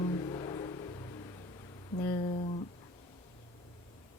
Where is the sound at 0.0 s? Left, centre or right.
Centre.